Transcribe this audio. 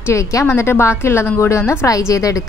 വെക്കാം. എന്നിട്ട് ബാക്കിയുള്ളതും കൂടി ഒന്ന് ഫ്രൈ ചെയ്തെടുക്കാം.